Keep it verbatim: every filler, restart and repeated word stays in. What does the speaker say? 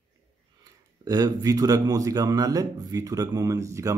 V two ደግሞ እዚህ ጋር ምን አለን? V two ደግሞ ምን እዚህ ጋር?